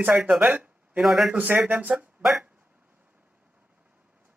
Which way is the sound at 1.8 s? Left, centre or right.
Right.